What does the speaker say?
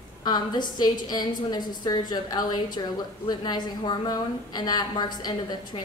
This stage ends when there's a surge of LH, or luteinizing hormone, and that marks the end of the